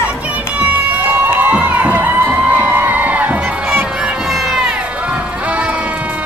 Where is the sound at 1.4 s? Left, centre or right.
Right.